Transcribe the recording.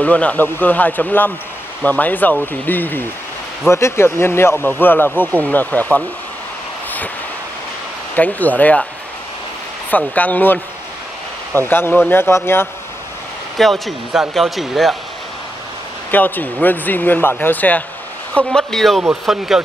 Luôn ạ, động cơ 2.5 mà máy dầu thì đi thì vừa tiết kiệm nhiên liệu mà vừa là vô cùng là khỏe khoắn. Cánh cửa đây ạ, phẳng căng luôn, phẳng căng luôn nhá các bác nhá. Keo chỉ, dàn keo chỉ đây ạ, keo chỉ nguyên zin nguyên bản theo xe, không mất đi đâu một phân keo.